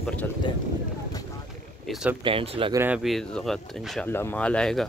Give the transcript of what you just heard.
पर चलते हैं। ये सब टेंट्स लग रहे हैं अभी इस वक्त, इंशाल्लाह माल आएगा।